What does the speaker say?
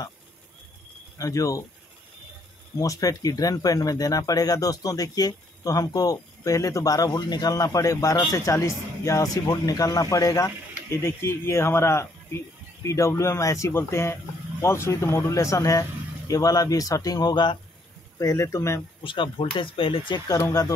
जो मोस्फेट की drain point में देना पड़ेगा दोस्तों। देखिए तो हमको पहले तो 12 वोल्ट निकालना पड़े, 12 से 40 या 80 वोल्ट निकालना पड़ेगा। ये देखिए ये हमारा PWM IC बोलते हैं, pulse with modulation है, ये वाला भी सेटिंग होगा। पहले तो मैं उसका वोल्टेज पहले चेक करूँगा।